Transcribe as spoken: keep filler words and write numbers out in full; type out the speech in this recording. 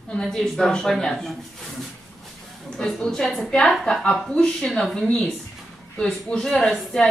Ну, надеюсь, что вам понятно. То есть, получается, пятка опущена вниз. То есть уже растягивается.